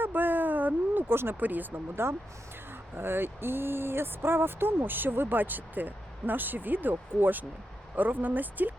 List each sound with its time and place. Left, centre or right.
0.0 s a sound: right
1.4 s speech: right
2.0 s speech: right